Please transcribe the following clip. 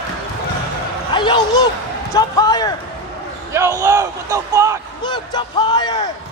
Hey, yo, Luke, jump higher! Yo, Luke, what the fuck? Luke, jump higher!